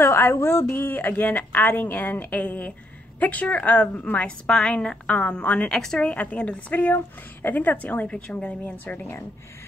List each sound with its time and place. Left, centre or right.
0.0 s a woman's voice: left
5.7 s a woman's voice: centre
6.0 s a woman's voice: left
8.1 s a woman's voice: centre
8.8 s a woman's voice: left